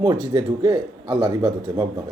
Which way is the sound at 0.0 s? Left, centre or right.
Centre.